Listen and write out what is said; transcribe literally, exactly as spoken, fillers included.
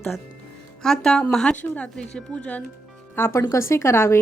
आता महाशिवरात्रीचे पूजन आपण कसे करावे?